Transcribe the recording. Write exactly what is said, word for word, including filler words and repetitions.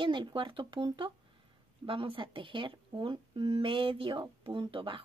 En el cuarto punto vamos a tejer un medio punto bajo.